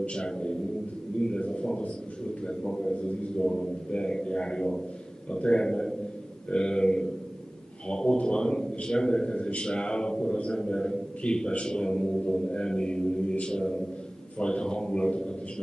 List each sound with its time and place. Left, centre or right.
0.1 s a man's voice: left
1.3 s a sound: left
2.4 s a man's voice: centre